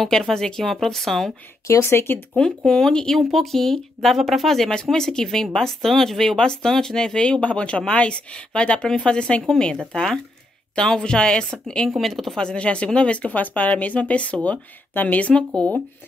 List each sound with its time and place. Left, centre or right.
0.0 s speech: centre
1.8 s speech: left
2.3 s speech: centre
3.2 s speech: centre
12.0 s speech: centre
12.4 s speech: centre